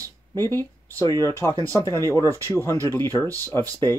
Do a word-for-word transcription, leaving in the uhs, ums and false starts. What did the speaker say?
maybe? So you're talking something on the order of two hundred liters of space.